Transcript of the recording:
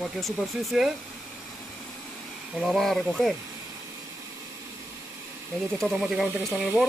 Cualquier superficie, pues la va a recoger. Ya detecta automáticamente que está en el borde.